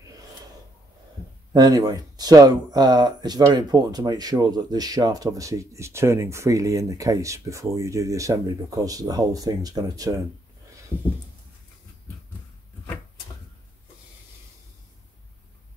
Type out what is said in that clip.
Anyway, so it's very important to make sure that this shaft obviously is turning freely in the case before you do the assembly, because the whole thing's going to turn.